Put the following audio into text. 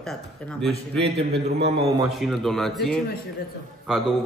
Deci, prieten, pentru mama o mașină donație. Cadou.